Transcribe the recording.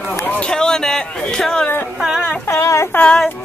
Killing it, killing it. Hi, hi, hi.